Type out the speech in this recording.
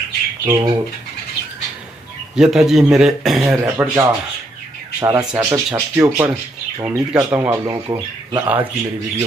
तो ये था जी मेरे रैबिट का सारा सेटअप छत के ऊपर। तो उम्मीद करता हूँ आप लोगों को आज की मेरी वीडियो।